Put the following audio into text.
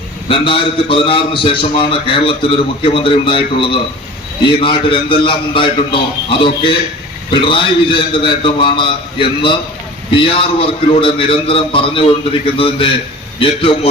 2016-ന് ശേഷമാണ് കേരളത്തിൽ ഒരു മുഖ്യമന്ത്രി ഉണ്ടായിട്ടുള്ളത്. ഈ നാട്ടിൽ എന്തെല്ലാം ഉണ്ടായിട്ടുണ്ടോ അതൊക്കെ പിണറായി വിജയന്റെ നേട്ടമാണ് എന്ന് PR വർക്കിലൂടെ നിരന്തരം പറഞ്ഞുകൊണ്ടിരിക്കുന്നതിന്റെ ഏറ്റവും.